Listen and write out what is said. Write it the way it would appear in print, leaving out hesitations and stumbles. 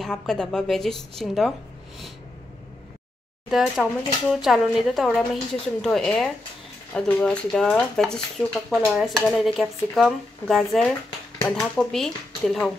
ꯍꯥꯞꯀꯗꯕ ꯚꯦꯖꯤꯁꯁꯤꯡꯗꯣ꯫ ꯁꯤꯗ ꯆꯥꯎꯃꯤꯟꯁꯤꯁꯨ ꯆꯥꯂꯣꯅꯤꯗ ꯇꯧꯔ ꯃꯍꯤꯁꯨ ꯆꯨꯝꯊꯣꯛꯑꯦ꯫ ꯑꯗꯨꯒ ꯁꯤꯗ ꯚꯦꯖꯤꯁꯁꯨ ꯀꯛꯄ ꯂꯣꯏꯔꯦ꯫ ꯁꯤꯗ ꯂꯩꯔꯦ ꯀꯦꯞꯁꯤꯀꯝ, ꯒꯥꯖꯔ, ꯕꯟꯙꯥ ꯀꯣꯕꯤ, ꯇꯤꯜꯍꯧ꯫